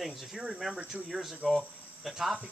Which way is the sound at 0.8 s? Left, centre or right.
Right.